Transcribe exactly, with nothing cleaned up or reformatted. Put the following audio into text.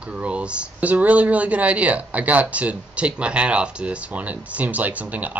Girls. It was a really, really good idea. I got to take my hat off to this one. It seems like something